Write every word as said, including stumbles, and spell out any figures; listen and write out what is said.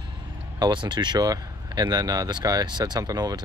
I wasn't too sure. And then uh, this guy said something over to